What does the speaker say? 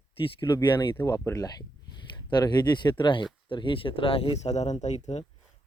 30 kilo बियाणं इथं वापरलेलं आहे. तर हे जे क्षेत्र आहे, तर हे क्षेत्र आहे साधारणतः इथं.